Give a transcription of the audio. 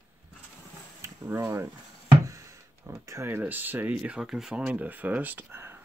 Right. Okay, let's see if I can find her first.